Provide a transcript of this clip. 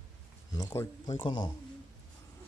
お腹いっぱいかな。